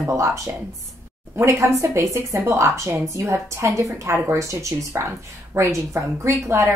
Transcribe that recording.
Symbol options. When it comes to basic symbol options, you have 10 different categories to choose from, ranging from Greek letters,